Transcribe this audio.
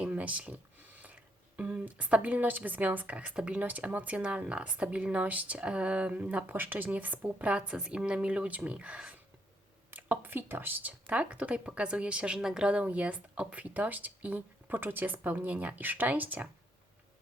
Myśli. Stabilność w związkach, stabilność emocjonalna, stabilność na płaszczyźnie współpracy z innymi ludźmi. Obfitość, tak? Tutaj pokazuje się, że nagrodą jest obfitość i poczucie spełnienia i szczęścia.